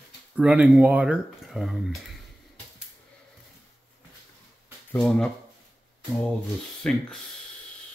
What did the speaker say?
Running water, filling up all the sinks.